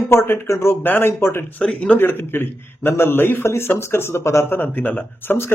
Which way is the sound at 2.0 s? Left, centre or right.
Left.